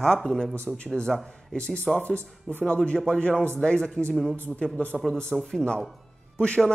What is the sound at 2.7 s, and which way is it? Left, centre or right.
Speech, left.